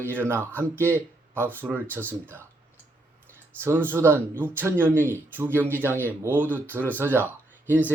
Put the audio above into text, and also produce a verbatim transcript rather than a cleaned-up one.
일어나 함께 박수를 쳤습니다. 선수단 육천여 명이 주경기장에 모두 들어서자 흰색